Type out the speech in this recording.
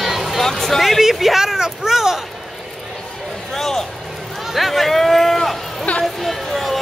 I'm trying. Maybe if you had an umbrella. Umbrella. That might. Yeah! Who has an umbrella?